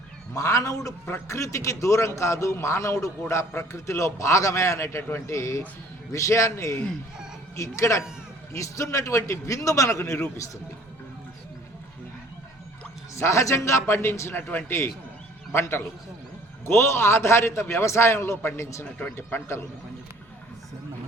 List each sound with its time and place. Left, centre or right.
0.3 s a man's voice: left
13.1 s a man's voice: left
18.9 s a man's voice: left